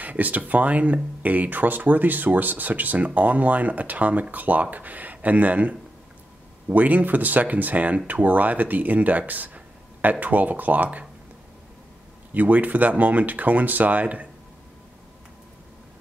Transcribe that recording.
Is to find a trustworthy source such as an online atomic clock and then waiting for the seconds hand to arrive at the index at 12 o'clock. You wait for that moment to coincide.